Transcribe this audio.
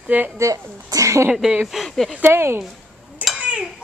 Dave. Dane. Dave!